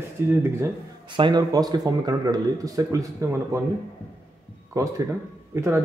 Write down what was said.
ऐसी चीज़ें दिख जाए साइन और कॉस के फॉर्म में कन्वर्ट कर ली तो सेक को लिख सकते हैं 1 अपॉन में कॉस थीटा। इधर आ।